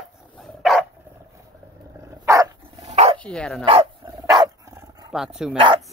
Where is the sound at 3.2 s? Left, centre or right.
Centre.